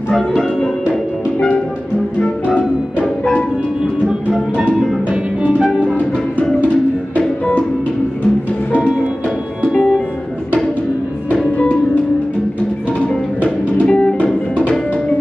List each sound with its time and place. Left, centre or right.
7.2 s music: left
9.7 s music: centre
11.2 s music: left
13.7 s music: centre